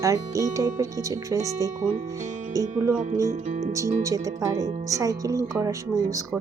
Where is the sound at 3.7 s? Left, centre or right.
Centre.